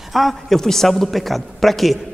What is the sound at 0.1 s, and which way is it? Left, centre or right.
A woman's voice, centre.